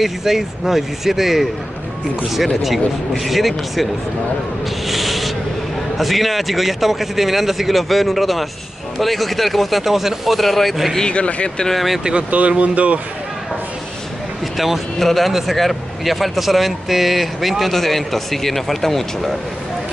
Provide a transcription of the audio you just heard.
16, no, 17 incursiones, chicos. 17 incursiones. Así que nada, chicos, ya estamos casi terminando, así que los veo en un rato más. Hola, hijos, ¿qué tal? ¿Cómo están? Estamos en otra raid aquí con la gente nuevamente, con todo el mundo. Y estamos tratando de sacar, ya falta solamente 20 minutos de evento, así que nos falta mucho, la verdad.